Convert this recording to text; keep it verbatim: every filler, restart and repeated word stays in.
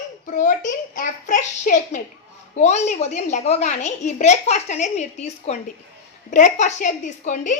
Protein Afresh shake mate. Only ఉదయం లెగవగానే ఈ breakfast అనేది మీరు తీసుకోండి. బ్రేక్ఫాస్ట్ షేక్ తీసుకోండి.